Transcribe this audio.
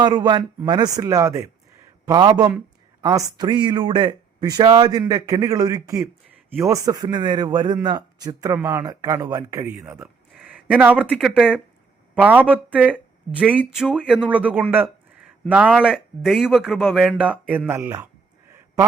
പിന്മാറുവാൻ മനസ്സില്ലാതെ പാപം ആ സ്ത്രീയിലൂടെ പിശാചിന്റെ കെണികളൊരുക്കി യോസഫിന് നേരെ വരുന്ന ചിത്രമാണ് കാണുവാൻ കഴിയുന്നത്. ഞാൻ ആവർത്തിക്കട്ടെ, പാപത്തെ ജയിച്ചു എന്നുള്ളത് കൊണ്ട് നാളെ ദൈവകൃപ വേണ്ട എന്നല്ല.